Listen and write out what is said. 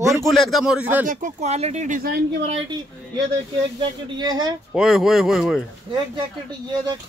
बिल्कुल एकदम ओरिजिनल। देखो क्वालिटी डिजाइन की वैरायटी, ये देखिए एक जैकेट ये है, ओए होए होए होए, एक जैकेट ये।